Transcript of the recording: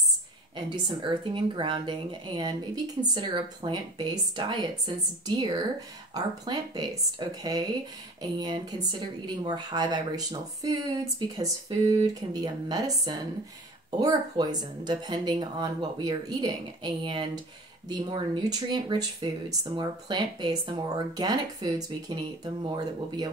And do some earthing and grounding, and maybe consider a plant-based diet since deer are plant-based, okay? And consider eating more high vibrational foods, because food can be a medicine or a poison depending on what we are eating. And the more nutrient-rich foods, the more plant-based, the more organic foods we can eat, the more that we'll be able